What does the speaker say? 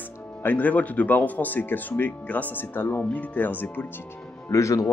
À une révolte de barons français qu'elle soumet grâce à ses talents militaires et politiques. Le jeune roi